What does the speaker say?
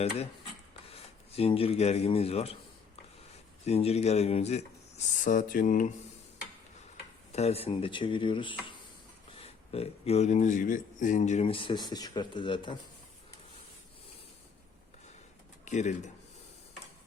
Yerde zincir gergimiz var. Zincir gergimizi saat yönünün tersinde çeviriyoruz. Ve gördüğünüz gibi zincirimiz sesle çıkarttı zaten. Gerildi.